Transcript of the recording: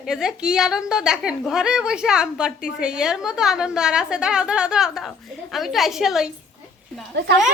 এ যে কি আনন্দ দেখেন, ঘরে বসে আম পাড়তিছে, এর মতো আনন্দ আর আছে? দাঁড়াও দাঁড়াও দাঁড়াও দাঁড়াও, আমি একটু আইসে লই।